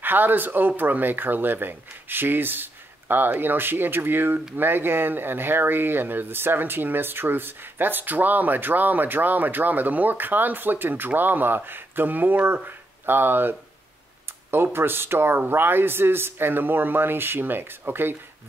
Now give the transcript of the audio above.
How does Oprah make her living? She's, you know, she interviewed Meghan and Harry, and there's the 17 mistruths. That's drama, drama, drama, drama. The more conflict and drama, the more Oprah's star rises and the more money she makes. Okay?